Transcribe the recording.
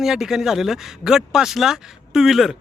या ठिकाणी झालेलं गट पासला टू व्हीलर.